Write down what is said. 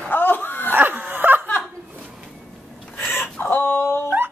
Oh. Oh.